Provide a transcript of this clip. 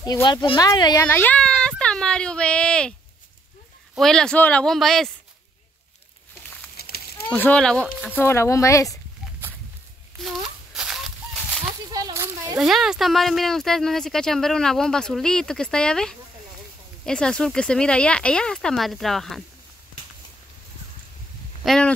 Igual pues Mario, allá está Mario, ve. O es solo la bomba es. O solo la bomba es. No. Ah, sí, solo la bomba es. Allá está Mario, miren ustedes, no sé si cachan ver una bomba azulito que está allá, ve. Es azul que se mira allá, allá está Mario trabajando. Bueno,